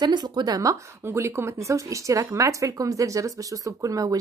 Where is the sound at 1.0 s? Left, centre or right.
Right.